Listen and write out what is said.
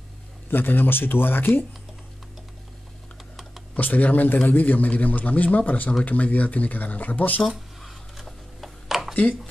La tenemos situada aquí. Posteriormente en el vídeo mediremos la misma para saber qué medida tiene que dar en reposo. Y